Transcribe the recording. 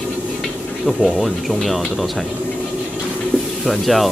这火候很重要，这道菜。虽然叫。